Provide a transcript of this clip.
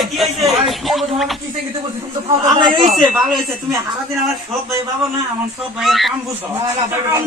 কি হইছে? ভাই, কি বলছো? আমি কি সঙ্গীতে বলছি? তুমি তো ফালতু। ভালো হইছে, ভালো হইছে। তুমি হারাদিন আমার সব ভাই বাবা না, আমার সব ভাইয়ের কাম বুঝো। না, না, ভাই। কাম।